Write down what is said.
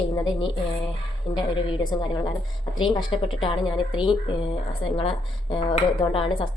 ചെയ്യുന്നത്. ഇനി എന്റെ ഒരു വീഡിയോസും കാര്യങ്ങളും, കാരണം അത്രയും കഷ്ടപ്പെട്ടിട്ടാണ് ഞാൻ ഇത്രയും നിങ്ങളെ ഒരു ഇതുകൊണ്ടാണ്.